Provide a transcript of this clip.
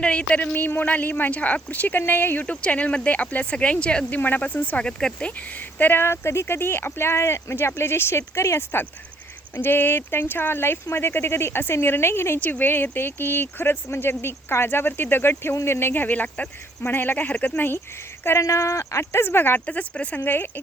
मंडळी, तर मी मोनाली माझ्या कृषी कन्या या यूट्यूब चॅनलमध्ये आपल्या सगळ्यांचे अगदी मनापासून स्वागत करते. तर कधीकधी आपल्या म्हणजे आपले जे शेतकरी असतात, म्हणजे त्यांच्या लाईफमध्ये कधीकधी असे निर्णय घेण्याची वेळ येते की खरंच म्हणजे अगदी काळजावरती दगड ठेवून निर्णय घ्यावे लागतात म्हणायला काही हरकत नाही. कारण आत्ताच बघा, आत्ताचाच प्रसंग आहे. एक.